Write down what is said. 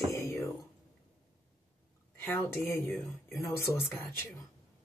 Dare you? How dare you? You know Source got you.